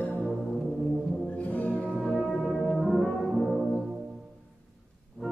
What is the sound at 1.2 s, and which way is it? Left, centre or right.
Brass instrument, left.